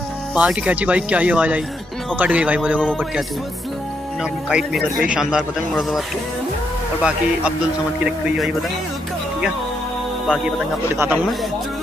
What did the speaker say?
बाहर की कैची भाई, क्या ही आवाज़ आई और कट गई भाई, वो देखो वो कट के आती हुई। काइट मेकर की शानदार पतंग मुरादाबाद की, और बाकी अब्दुल समद की रखी हुई है पतंग, ठीक है। बाकी पतंग आपको दिखाता हूँ मैं।